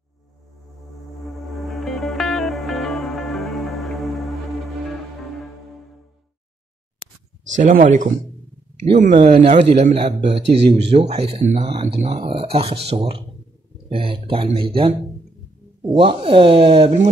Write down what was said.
السلام عليكم. اليوم نعود إلى ملعب تيزي وزو، حيث أن عندنا آخر الصور تاع الميدان.